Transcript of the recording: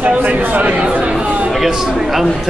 I guess I'm.